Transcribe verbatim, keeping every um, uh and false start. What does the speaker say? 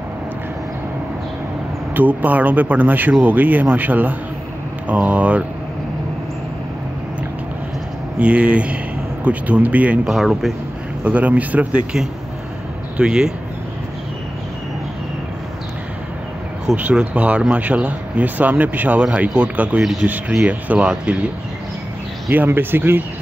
धूप पहाड़ों पे पड़ना शुरू हो गई है माशाल्लाह, और ये कुछ धुंध भी है इन पहाड़ों पे। अगर हम इस तरफ देखें तो ये खूबसूरत पहाड़ माशाल्लाह। ये सामने पेशावर हाई कोर्ट का कोई रजिस्ट्री है स्वात के लिए। ये हम बेसिकली।